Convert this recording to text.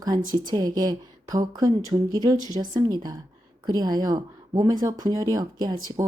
지체에게 더 큰 존귀를 주셨습니다. 그리하여 몸에서 분열이 없게 하시고.